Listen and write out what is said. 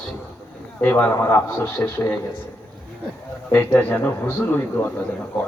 এবার আমার আফসোস শেষ হয়ে গেছে। এইটা যেন হুজুর ওই দোয়াটা যেন করে।